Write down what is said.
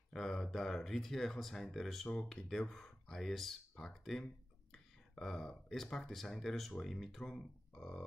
და რითია ახლა საინტერესო კიდევ აი ეს ფაქტი? ეს ფაქტი საინტერესოა იმით, რომ